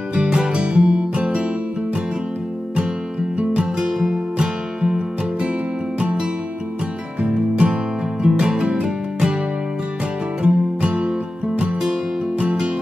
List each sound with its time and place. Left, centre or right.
0.1 s music: right
3.3 s music: right
4.0 s music: centre
10.4 s music: right